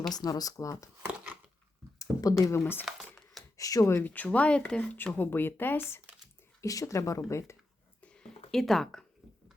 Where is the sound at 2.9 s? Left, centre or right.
Centre.